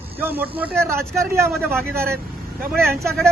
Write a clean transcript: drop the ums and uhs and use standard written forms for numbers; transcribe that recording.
किंवा मोठमोठे राजकारणी यामध्ये भागीदार आहेत. त्यामुळे यांच्याकडे.